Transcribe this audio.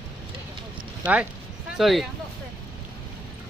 来，这里。